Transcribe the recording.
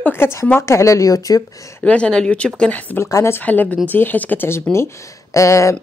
وكتحماقي على اليوتيوب. البنات أنا اليوتيوب كنحس بالقناة بحال بنتي حيت كتعجبني.